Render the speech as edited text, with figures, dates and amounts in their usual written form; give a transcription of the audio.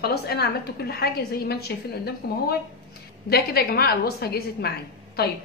خلاص أنا عملت كل حاجة زي ما أنتم شايفين قدامكم اهو. ده كده يا جماعة الوصفة جهزت معايا. طيب.